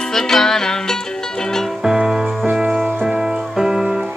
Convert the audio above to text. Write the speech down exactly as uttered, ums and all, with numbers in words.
Slip on 'em.